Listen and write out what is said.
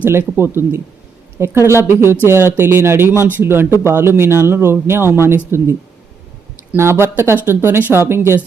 లేకపోతుంది. ఎక్కడలా behave చేయాలో తెలియని అడిగి మనుషులు అంటూ బాలు మీనాలను రోహిణి అవమానిస్తుంది. నా భర్త కష్టంతోనే షాపింగ్ చేస్తున్నాడు.